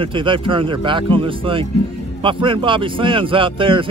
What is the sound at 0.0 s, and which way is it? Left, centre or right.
Speech, centre.